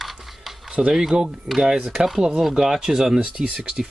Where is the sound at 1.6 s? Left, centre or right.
Centre.